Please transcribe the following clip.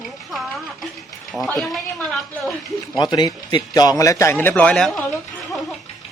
ลูกค้า อ๋อ เขายังไม่ได้มารับเลย อ๋อตัวนี้ติดจองมาแล้วจ่ายเงินเรียบร้อยแล้ว ของลูกค้า